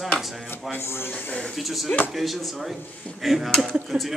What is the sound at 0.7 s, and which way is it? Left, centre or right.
Speech, left.